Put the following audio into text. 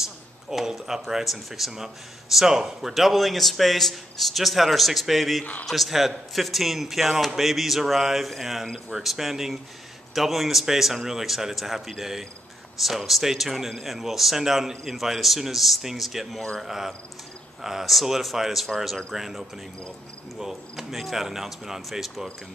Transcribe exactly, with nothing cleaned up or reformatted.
Old uprights and fix them up. So we're doubling in space, just had our sixth baby, just had fifteen piano babies arrive, and we're expanding, doubling the space. I'm really excited. It's a happy day. So stay tuned, and, and we'll send out an invite as soon as things get more uh, uh, solidified as far as our grand opening. We'll, we'll make that announcement on Facebook and